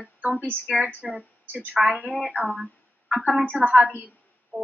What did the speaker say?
Don't be scared to try it. I'm coming to the hobby.